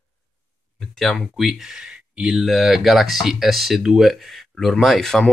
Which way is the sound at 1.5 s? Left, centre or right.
Centre.